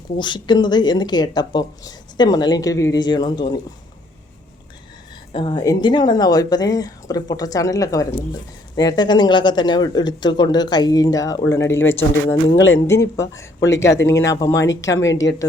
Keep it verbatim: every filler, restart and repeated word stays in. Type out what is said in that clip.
ക്രൂശിക്കുന്നത് എന്ന് കേട്ടപ്പോൾ സത്യം പറഞ്ഞാൽ എനിക്കൊരു വീഡിയോ ചെയ്യണമെന്ന് തോന്നി. എന്തിനാണെന്നാവോ ഇപ്പോൾ റിപ്പോർട്ടർ ചാനലിലൊക്കെ വരുന്നുണ്ട്. നേരത്തെയൊക്കെ നിങ്ങളൊക്കെ തന്നെ എടുത്തുകൊണ്ട് കയ്യിന്റെ ഉള്ളനടിയിൽ വെച്ചുകൊണ്ടിരുന്നത് നിങ്ങൾ എന്തിനിപ്പോൾ പുള്ളിക്കകത്തിന് ഇങ്ങനെ അപമാനിക്കാൻ വേണ്ടിയിട്ട്?